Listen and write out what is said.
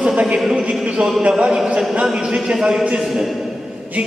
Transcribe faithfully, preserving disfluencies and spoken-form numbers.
Takich ludzi, którzy oddawali przed nami życie za ojczyznę.